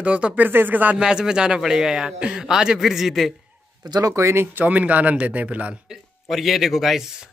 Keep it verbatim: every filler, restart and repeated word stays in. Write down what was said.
दोस्तों फिर से इसके साथ मैच में जाना पड़ेगा यार, आज फिर जीते। तो चलो कोई नहीं, चाउमीन का आनंद लेते हैं फिलहाल। और ये देखो गाइस।